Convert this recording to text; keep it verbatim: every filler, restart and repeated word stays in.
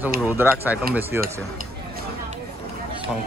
ସବୁ ରୁଦ୍ରାକ୍ଷ ଆଇଟମ୍ ବେଶୀ ଅଛେ। ଶଙ୍ଖ।